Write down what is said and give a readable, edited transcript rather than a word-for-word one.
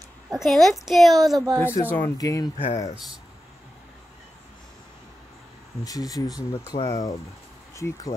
Okay, let's get all the buds. This is on Game Pass. And she's using the cloud. G-Cloud.